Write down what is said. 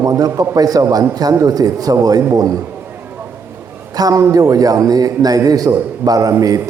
มนุษย์ก็ไปสวรรค์ชั้นดุสิตเสวยบุญ ทำอยู่อย่างนี้ในที่สุดบารมี